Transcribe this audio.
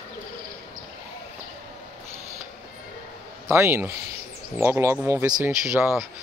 Tá indo. Logo, logo vamos ver se a gente já